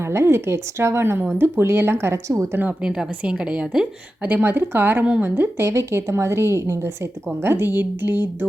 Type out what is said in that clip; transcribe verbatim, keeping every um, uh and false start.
அதனால் இதுக்கு எக்ஸ்ட்ராவாக நம்ம வந்து புளியெல்லாம் கரைச்சி ஊற்றணும் அப்படின்ற அவசியம் கிடையாது. அதே மாதிரி காரமும் வந்து தேவைக்கேற்ற மாதிரி நீங்கள் சேர்த்துக்கோங்க. இது இட்லி, தோ.